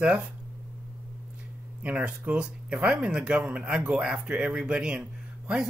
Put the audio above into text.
In our schools. If I'm in the government, I go after everybody. And why is